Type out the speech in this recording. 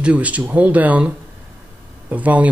Do is to hold down the volume.